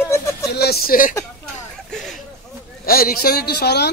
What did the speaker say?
চলে এসছে। এই রিক্সা একটু সরান।